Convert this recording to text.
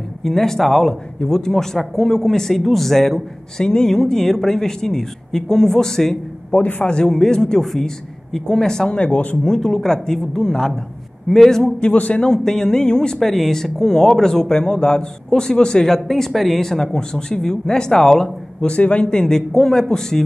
E nesta aula eu vou te mostrar como eu comecei do zero, sem nenhum dinheiro para investir nisso. E como você pode fazer o mesmo que eu fiz e começar um negócio muito lucrativo do nada. Mesmo que você não tenha nenhuma experiência com obras ou pré-moldados, ou se você já tem experiência na construção civil, nesta aula você vai entender como é possível